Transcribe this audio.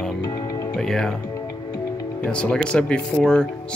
But yeah, so like I said before,